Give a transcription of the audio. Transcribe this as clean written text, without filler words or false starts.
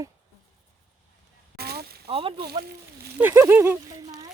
อ๋อ มันดูมันใบไม้